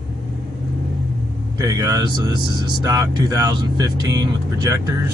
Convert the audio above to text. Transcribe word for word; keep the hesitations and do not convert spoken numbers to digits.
Okay guys, so this is a stock two thousand fifteen with projectors.